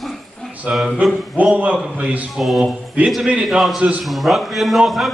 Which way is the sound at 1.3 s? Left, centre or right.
Centre.